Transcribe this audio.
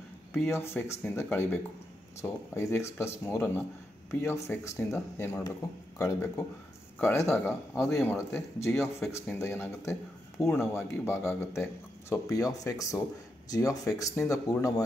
P of ಎಕ್ಸ್ನಿಂದ ಕಳಿಬೇಕು. So 5x plus 3ನ್ನು P of ಎಕ್ಸ್ನಿಂದ ಏನು ಮಾಡಬೇಕು? ಕಳಿಬೇಕು. ಕಳೆದಾಗ ಅದು ಏನು ಮಾಡುತ್ತೆ? ಜಿ ಆಫ್ ಎಕ್ಸ್ನಿಂದ ಏನಾಗುತ್ತೆ? ಪೂರ್ಣವಾಗಿ ಭಾಗ ಆಗುತ್ತೆ. So P of x G of ಎಕ್ಸ್ನಿಂದ ಪೂರ್ಣವಾಗಿ.